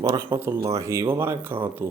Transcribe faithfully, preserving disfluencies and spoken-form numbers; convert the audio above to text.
வரஹ்மத்துல்லாஹி வபரகாத்துஹு.